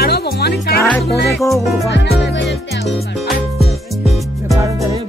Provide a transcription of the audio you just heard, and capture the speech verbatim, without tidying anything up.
भगवान काय कोने को।